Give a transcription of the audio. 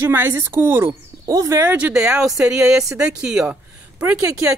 Mais escuro. O verde ideal seria esse daqui, ó. Por que que